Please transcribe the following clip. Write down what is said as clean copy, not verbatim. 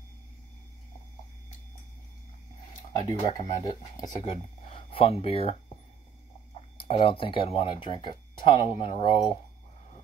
I do recommend it. It's a good, fun beer. I don't think I'd want to drink a ton of them in a row.